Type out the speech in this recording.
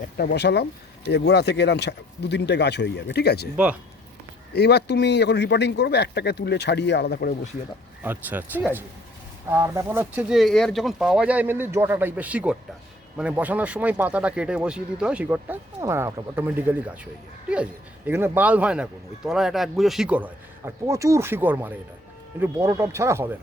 একটা বসালাম, এই গোড়া থেকে এরম দু তিনটে গাছ হয়ে যাবে, ঠিক আছে? বাহ। এইবার তুমি যখন রিপোর্টিং করবে, একটাকে তুলে ছাড়িয়ে আলাদা করে বসিয়ে দাও। আচ্ছা আচ্ছা। ঠিক আছে। আর ব্যাপার হচ্ছে যে এর যখন পাওয়া যায় মেনলি জটা টাইপের শিকড়টা, মানে বসানোর সময় পাতাটা কেটে বসিয়ে দিতে হয়, শিকড়টা আমার অটোমেটিক্যালি গাছ হয়ে যায়, ঠিক আছে? এখানে বাল্ব হয় না কোনো, ওই তলায় একটা একগুলো শিকড় হয়, আর প্রচুর শিকড় মারে এটা, কিন্তু বড় টব ছাড়া হবে না।